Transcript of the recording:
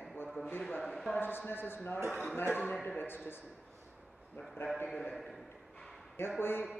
बहुत गंभीर बात है। Consciousness is not imaginative ecstasy but practical activity. यह कोई